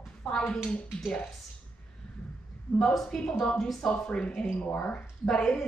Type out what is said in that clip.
Fighting dips. Most people don't do sulfuring anymore, but it